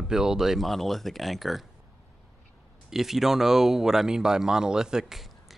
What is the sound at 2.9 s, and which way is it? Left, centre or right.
Speech, centre.